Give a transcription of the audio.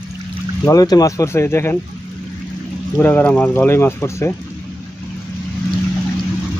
ভালোই তো মাছ পড়ছে, এই দেখেন গুড়া গাড়া মাছ, ভালোই মাছ পড়ছে।